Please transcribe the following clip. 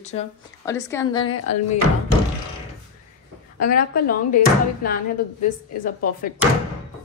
और इसके अंदर है अलमीरा। अगर आपका लॉन्ग डेज का भी प्लान है तो this is a perfect.